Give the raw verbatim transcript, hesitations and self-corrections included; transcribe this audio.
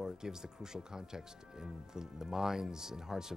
Gives the crucial context in the, the minds and hearts of